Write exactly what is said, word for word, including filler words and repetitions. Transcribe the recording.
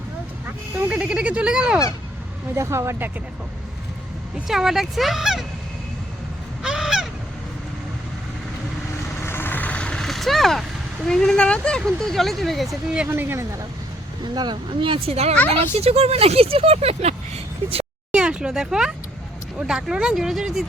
তোমাকে ডেকে ডেকে চলে গেল। ওই দেখো আবার ডাকে, দেখো, দেখছো আবার ডাকছে, দেখছো? তুমি এখানে দাঁড়াও তো, এখন তো জলে চলে গেছে, তুমি এখন এখানে দাঁড়াও, দাঁড়াও আমি আছি, দাঁড়াও দাঁড়াও, কিছু করবে না, কিছু করবে না, কিছু নিয়ে আসলো দেখো, ও ডাকলো না জোরে জোরে।